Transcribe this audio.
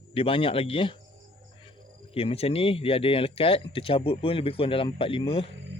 Dia banyak lagi ya. Okey, macam ni dia ada yang lekat, tercabut pun lebih kurang dalam 4-5.